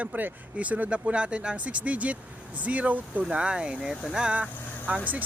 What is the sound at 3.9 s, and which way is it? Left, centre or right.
Speech, centre.